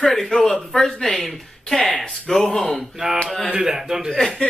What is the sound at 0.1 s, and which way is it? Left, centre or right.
Speech, centre.